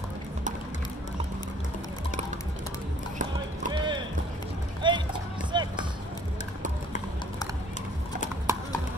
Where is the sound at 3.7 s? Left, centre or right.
Centre.